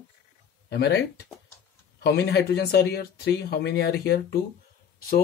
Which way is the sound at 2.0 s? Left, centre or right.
Left.